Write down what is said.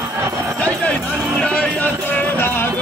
Jai Jai Nand Yashoda.